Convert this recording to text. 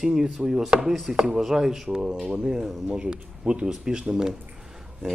Цінюють свою особистість і вважають, що вони можуть бути успішними.